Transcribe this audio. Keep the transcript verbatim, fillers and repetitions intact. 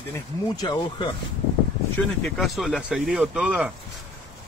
Tenés mucha hoja, yo en este caso las aireo toda.